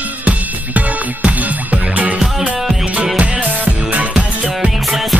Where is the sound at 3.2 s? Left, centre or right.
Right.